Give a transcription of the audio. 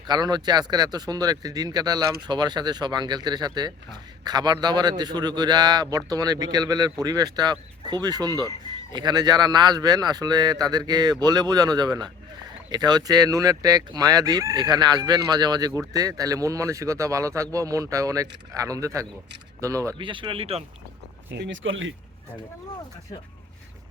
কারণ হচ্ছে আজকের এত সুন্দর একটি দিন কাটালাম সবার সাথে, সব আঙ্কেলদের সাথে। খাবার দাবারের থেকে শুরু করে বর্তমানে বিকেল বেলার পরিবেশটা খুবই সুন্দর। এখানে যারা না আসবেন আসলে তাদেরকে বলে বোঝানো যাবে না। এটা হচ্ছে নুনের টেক মায়াদ্বীপ। এখানে আসবেন মাঝে মাঝে ঘুরতে, তাহলে মন মানসিকতা ভালো থাকবো, মনটা অনেক আনন্দে থাকবো। ধন্যবাদ। বিশেষ করে লিটন, তুই মিস করলি।